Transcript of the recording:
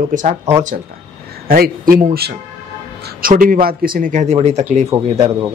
के साथ और चलता है, राइट। इमोशन, छोटी भी बात किसी ने कह दी, बड़ी तकलीफ हो गई, दर्द हो गया।